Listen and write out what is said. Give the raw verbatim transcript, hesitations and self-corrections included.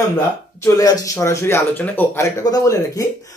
আমরা চলে আসি সরাসরি আলোচনায়। ও আরেকটা কথা বলে রাখি।